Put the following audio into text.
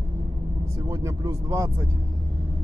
Сегодня плюс 20.